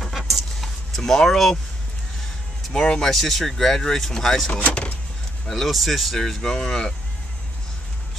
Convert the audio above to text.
Tomorrow my sister graduates from high school. My little sister is growing up.